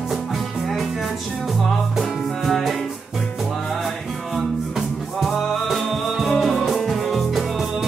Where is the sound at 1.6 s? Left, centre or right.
Centre.